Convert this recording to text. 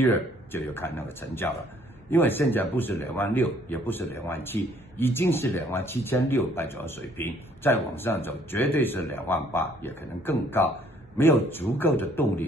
日就要看那个成交了，因为现在不是2.6万，也不是2.7万，已经是27,600左右水平，再往上走绝对是2.8万，也可能更高，没有足够的动力。